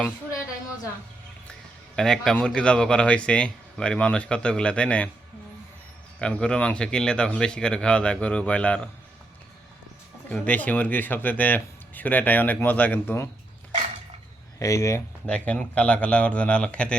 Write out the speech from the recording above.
সুরাটাই মজা। কারণ একটা মুরগি জব করা হয়েছে, বাড়ির মানুষ কতগুলা, তাই না? কারণ গরুর মাংস কিনলে তখন বেশি করে খাওয়া যায়, গরু ব্রয়লার, কিন্তু দেশি মুরগির সবচেয়ে সুরাটাই অনেক মজা। কিন্তু এই যে দেখেন কালা কালা অরিজিনাল খেতে।